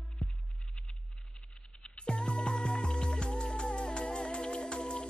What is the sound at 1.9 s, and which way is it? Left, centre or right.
Music, left.